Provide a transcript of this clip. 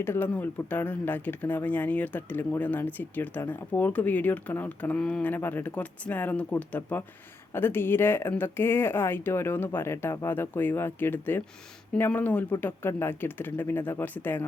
ആയിട്ടുള്ള നൂൽപുട്ടാണ് ഉണ്ടാക്കിയെടുക്കുന്നത്. അപ്പോൾ ഞാൻ ഈ ഒരു തട്ടിലും കൂടി ഒന്നാണ് ചെറ്റിയെടുത്താണ്. അപ്പോൾ ഓൾക്ക് വീഡിയോ എടുക്കണം എടുക്കണം ഇങ്ങനെ പറഞ്ഞിട്ട് കുറച്ച് നേരം ഒന്ന് കൊടുത്തപ്പോൾ അത് തീരെ എന്തൊക്കെ ആയിട്ട് ഓരോന്ന് പറയട്ടെ. അപ്പോൾ അതൊക്കെ ഒഴിവാക്കിയെടുത്ത് പിന്നെ നമ്മൾ നൂൽപുട്ടൊക്കെ ഉണ്ടാക്കിയെടുത്തിട്ടുണ്ട്. പിന്നെ അതാ കുറച്ച് തേങ്ങ.